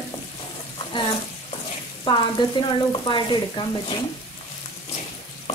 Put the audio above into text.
പാകത്തിനുള്ള ഉപ്പായിട്ട് എടുക്കാൻ പറ്റും.